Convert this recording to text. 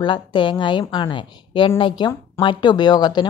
തേങ്ങയും ആണ്. എണ്ണയ്ക്കും മറ്റുപയോഗത്തിനും.